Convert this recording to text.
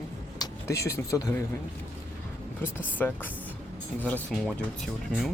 1700 гривень. Просто секс. Зараз в моді оці от Мю.